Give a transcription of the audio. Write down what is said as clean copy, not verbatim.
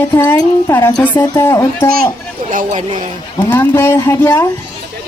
Para peserta untuk Lawan. Mengambil hadiah.